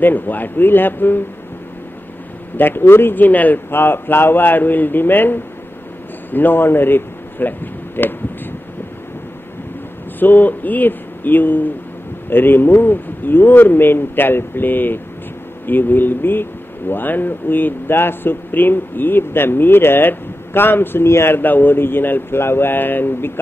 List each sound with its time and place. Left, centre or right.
0.0 s speech: left
2.5 s speech: left
6.3 s a sound: left
10.1 s speech: left